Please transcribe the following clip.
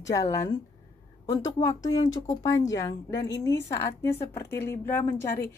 Jalan untuk waktu yang cukup panjang, dan ini saatnya seperti Libra mencari.